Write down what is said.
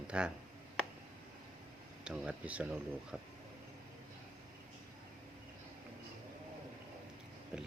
ทาง จังหวัดพิษณุโลกครับ เป็น